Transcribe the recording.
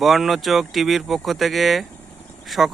বর্ণচোখ টিভির পক্ষ থেকে।